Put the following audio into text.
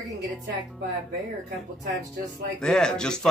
Can get attacked by a bear a couple times, just like